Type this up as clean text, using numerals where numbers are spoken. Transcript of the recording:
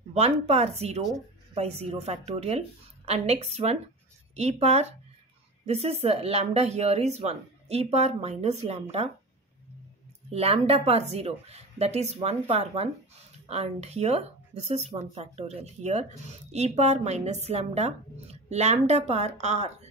1 power 0 by 0 factorial, and next one e power, this is lambda, here is 1, e power minus lambda, lambda power 0, that is 1 power 1, and here this is 1 factorial. Here e power minus lambda, lambda power r.